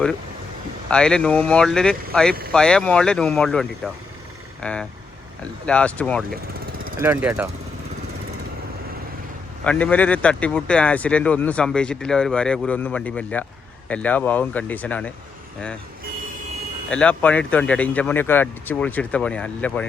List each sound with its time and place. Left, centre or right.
0.9 s speech: centre
6.7 s vehicle: right
7.0 s speech: centre
9.6 s speech: centre
16.9 s speech: centre